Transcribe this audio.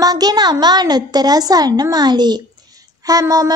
මගේ නම අනුත්තරා ස්වර්ණමාලී. හැමෝම.